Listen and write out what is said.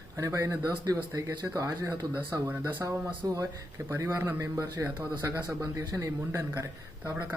અને ભાઈ, એને 10 દિવસ થઈ ગયા છે. તો આજે હતું દસાવો અને દસાવામાં શું હોય કે પરિવારના મેમ્બર છે અથવા તો સગા સંબંધીઓ છે ને, એ મુંડન કરે. તો આપણા.